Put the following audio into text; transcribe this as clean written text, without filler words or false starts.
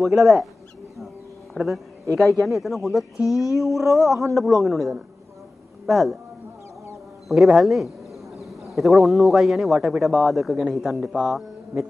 කියලා බෑ. හරිද? ඒකයි කියන්නේ එතන හොඳ තීව්‍රව අහන්න පුළුවන් වෙන්න ඕනේ එතන. පැහැදිලිද? මං කියන්නේ පැහැදිලි නේ? එතකොට ඔන්න ඕකයි කියන්නේ වටපිට බාධක ගැන හිතන්න එපා.